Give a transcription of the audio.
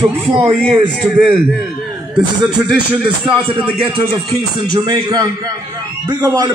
Took 4 years to build. This is a tradition that started in the ghettos of Kingston, Jamaica. Big up all the